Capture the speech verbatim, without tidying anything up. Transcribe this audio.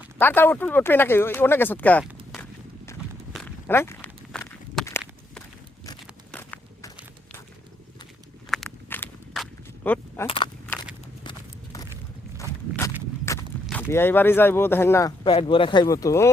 তার তার উঠবি নাকি? ওনে গেছত কা? হ্যাঁ, উঠ। বিয়াই বাড়ি যাইবো, দেখেন না, পেট ভরে খাইবো তো।